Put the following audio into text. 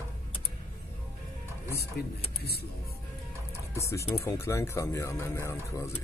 Ich bin Pislauf. Bist dich nur vom Kleinkram hier am Ernähren quasi.